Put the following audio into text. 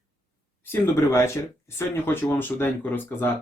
Всім добрий вечір. Сьогодні хочу вам швиденько розказати.